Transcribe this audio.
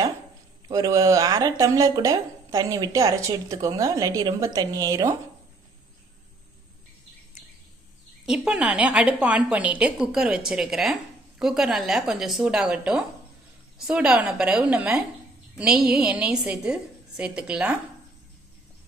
ஒரு அரை டம்ளர் கூட தண்ணி விட்டு அரைச்சி எடுத்துக்கோங்க, இல்லாட்டி ரொம்ப தண்ணி ஆயிரும். இப்போ நான் அடுப்பு ஆன் பண்ணிவிட்டு குக்கர் வச்சுருக்கிறேன். குக்கர் நல்லா கொஞ்சம் சூடாகட்டும். சூடான பிறகு நம்ம நெய்யும் எண்ணெயும் சேர்த்துக்கலாம்.